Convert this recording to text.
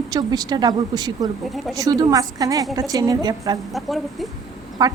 24টা double কুশি করব, শুধু মাঝখানে একটা চেনের গ্যাপ রাখবো। তার পরবর্তী। পার্ট।